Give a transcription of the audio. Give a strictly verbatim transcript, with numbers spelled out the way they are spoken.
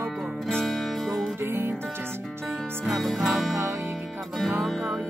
Cowboys rode into Jesse James. Come a cow, cow, yicky, come a cow, cow.